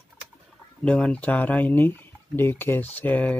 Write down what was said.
Dengan cara ini digeser.